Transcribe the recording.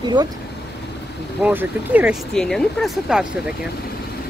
Вперед. Боже, какие растения. Ну, красота все-таки.